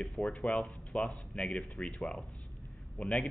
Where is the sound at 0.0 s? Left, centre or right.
Centre.